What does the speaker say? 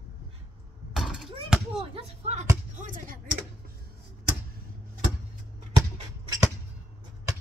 3 points. That's 5 points I got.